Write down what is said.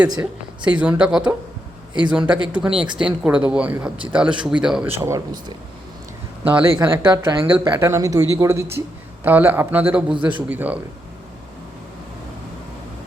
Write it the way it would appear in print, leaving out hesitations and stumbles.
সেই জোনটা কত? এই জোনটাকে একটুখানি এক্সটেন্ড করে দেবো আমি ভাবছি, তাহলে সুবিধা হবে সবার বুঝতে। নাহলে এখানে একটা ট্রায়াঙ্গেল প্যাটার্ন আমি তৈরি করে দিচ্ছি, তাহলে আপনাদেরও বুঝতে সুবিধা হবে।